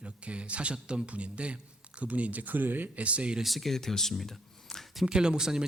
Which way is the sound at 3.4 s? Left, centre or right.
Centre.